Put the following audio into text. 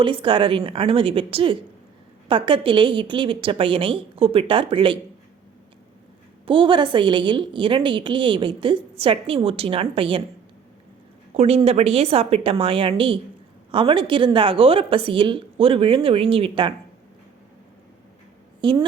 போலீஸ்காரரின் அனுமதி பெற்று பக்கத்திலே இட்லி விற்ற பையனை கூப்பிட்டார் பிள்ளை. பூவரச இலையில் 2 இட்லியை வைத்து சட்னி ஊற்றினான் பையன். குனிந்தபடியே சாப்பிட்ட மாயாண்டி அவனுக்கிருந்த அகோர பசியில் ஒரு விழுங்கு விழுங்கிவிட்டான். இன்னும்.